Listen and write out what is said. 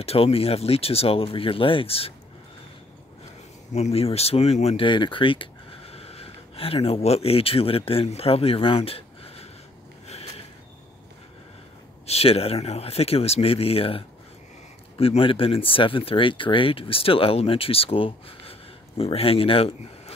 Told me you have leeches all over your legs. When we were swimming one day in a creek, I don't know what age we would have been, probably around, shit, I don't know. I think it was maybe, we might have been in 7th or 8th grade. It was still elementary school. We were hanging out.